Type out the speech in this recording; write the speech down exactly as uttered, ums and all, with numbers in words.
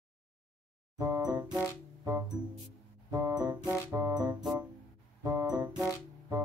(no speech)